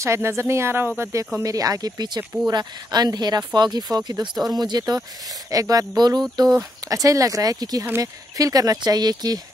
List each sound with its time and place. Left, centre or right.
0.0 s speech: right
1.4 s speech: right